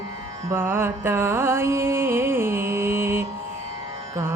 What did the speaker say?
ಬಾ ತಾಯೇ.